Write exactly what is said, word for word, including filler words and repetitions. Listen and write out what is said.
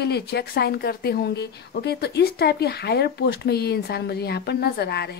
लिए check sign करते होंगे। ओके, तो इस टाइप के हायर पोस्ट में ये इंसान मुझे यहाँ पर नजर आ रहे हैं।